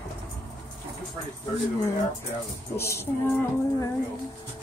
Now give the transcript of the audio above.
Pretty sturdy the way they are. The shower.